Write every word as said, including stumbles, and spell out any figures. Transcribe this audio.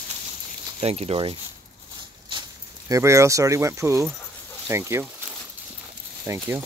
Thank you, Dory. Everybody else already went poo. Thank you. Thank you.